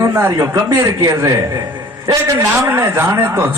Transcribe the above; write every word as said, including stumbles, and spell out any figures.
નાર્યો. કબીર કે છે, એક નામને જાણે તો.